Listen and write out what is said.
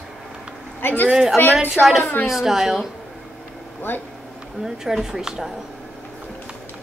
I'm gonna try to freestyle. What? I'm gonna try to freestyle.